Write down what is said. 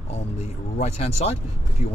On the right hand side if you